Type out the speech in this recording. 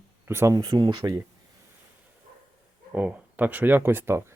ту саму суму, що є. О, так що якось так.